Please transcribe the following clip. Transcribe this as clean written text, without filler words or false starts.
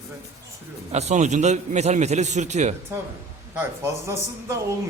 Sürüyorum. Ya sonucunda metal metale sürtüyor. Tabii. Hayır, fazlasında olmuyor.